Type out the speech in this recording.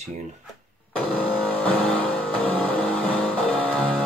Tune.